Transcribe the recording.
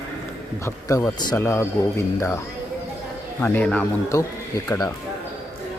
భక్తవత్సల గోవింద అనే నామంతో ఇక్కడ.